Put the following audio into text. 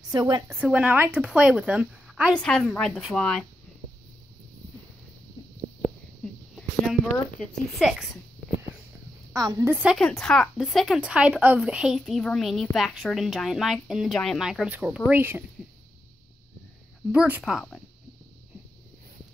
So when I like to play with him, I just have him ride the fly. Number 56. The second type of hay fever manufactured in the Giant Microbes Corporation. Birch pollen.